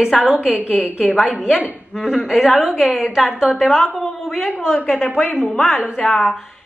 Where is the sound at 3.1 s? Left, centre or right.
Centre.